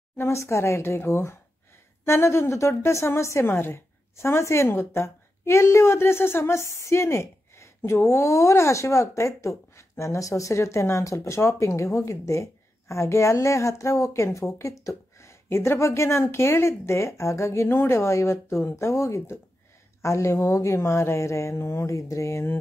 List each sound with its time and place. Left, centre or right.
0.2 s a woman's voice: left